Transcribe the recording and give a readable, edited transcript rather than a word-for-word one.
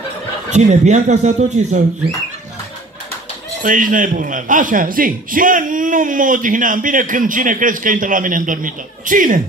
Cine, Bianca Satoshi sau ce? Păi ești nebun la Așa, zi. Și? Bă, nu mă odihneam bine când cine crezi că intră la mine în dormitor? Cine?